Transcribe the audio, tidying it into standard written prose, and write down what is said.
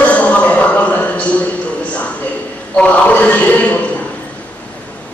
ಸ್ವಭಾವ ಯಾವಾಗ ಬಂದ್ರೆ ಅದನ್ನ ಜೀವನದಲ್ಲಿ ತೋರಿಸ ಸಾಧ್ಯ. ಅವ್ರು ಆಗೋದಿಲ್ಲ ಹೇಳಲಿಕ್ಕೆ ಗೊತ್ತಿಲ್ಲ.